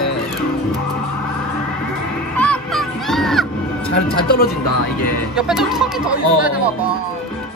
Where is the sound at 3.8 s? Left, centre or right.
Centre.